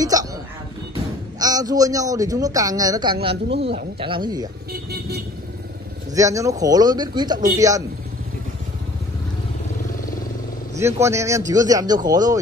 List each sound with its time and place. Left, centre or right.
0.0 s a sound: centre
1.4 s speech: centre
4.9 s vehicle: right
6.1 s speech: centre
10.8 s speech: centre